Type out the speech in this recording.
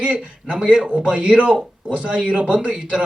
ನಮಗೆ ಒಬ್ಬ ಹೀರೋ, ಹೊಸ ಹೀರೋ ಬಂದು ಈ ಥರ.